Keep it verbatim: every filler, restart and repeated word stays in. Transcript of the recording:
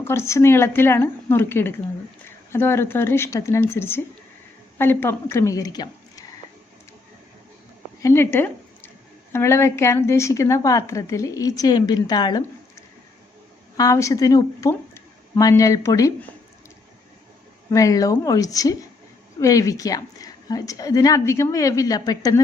കുറച്ച് നീളത്തിലാണ് നുറുക്കിയെടുക്കുന്നത്. അത് ഓരോരുത്തരുടെ ഇഷ്ടത്തിനനുസരിച്ച് വലിപ്പം ക്രമീകരിക്കാം. എന്നിട്ട് നമ്മൾ വെക്കാൻ ഉദ്ദേശിക്കുന്ന പാത്രത്തിൽ ഈ ചേമ്പിൻ താളും ആവശ്യത്തിന് ഉപ്പും മഞ്ഞൾപ്പൊടിയും വെള്ളവും ഒഴിച്ച് വേവിക്കുക. ഇതിനധികം വേവില്ല, പെട്ടെന്ന്.